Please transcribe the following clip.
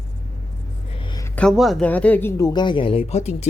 คำว่า another ยิ่งดูง่ายใหญ่เลย เพราะจ